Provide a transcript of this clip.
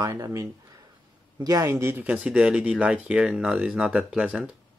I mean, yeah, indeed, you can see the LED light here, and it's not that pleasant.